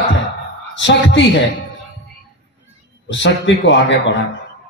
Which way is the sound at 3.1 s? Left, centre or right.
Left.